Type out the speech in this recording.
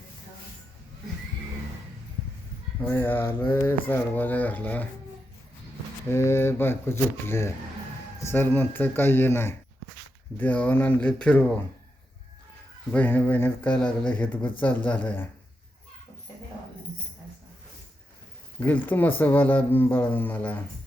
होय, आलोय साडबाच्या घरला. हे बायको झोपले. चल म्हणतोय, काही ये नाही. देवानं आणले फिरवून. बहिणी बहिणीत काय लागलं, हेतगुत चालू झालं. गेलतो मसोबाला बाळून मला.